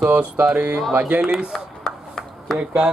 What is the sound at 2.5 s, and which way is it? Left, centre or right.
Speech, right.